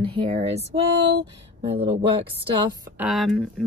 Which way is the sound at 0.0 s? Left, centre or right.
Centre.